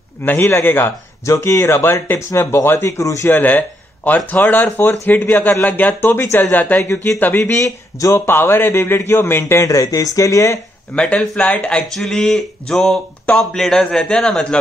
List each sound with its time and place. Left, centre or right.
0.2 s a man's voice: left
3.3 s speech: left
6.8 s a man's voice: left
7.5 s speech: left
8.3 s a man's voice: left
9.6 s speech: left
11.0 s a man's voice: centre
11.9 s a sound: centre
13.4 s a man's voice: centre